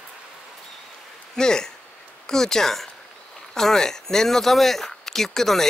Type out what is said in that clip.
ねえ、くーちゃん。あのね、念のため聞くけどね、